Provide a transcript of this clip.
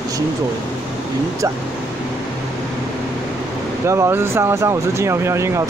新左营站。这跑的是3235是经由平遥新港。